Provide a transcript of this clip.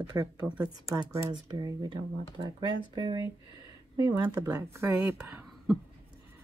The purple, that's black raspberry. We don't want black raspberry. We want the black grape.